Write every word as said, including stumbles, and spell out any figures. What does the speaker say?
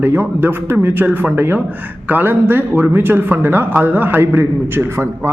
Deft mutual ஃபண்டையும் கலந்து ஒரு mutual ஃபண்டுனா அதுதான் hybrid mutual fund.